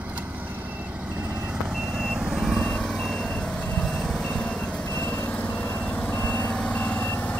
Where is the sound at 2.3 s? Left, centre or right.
Centre.